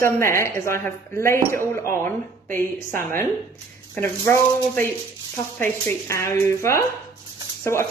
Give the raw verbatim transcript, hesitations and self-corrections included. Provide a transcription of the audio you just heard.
Done there is I have laid it all on the salmon. I'm going to roll the puff pastry over. So what I've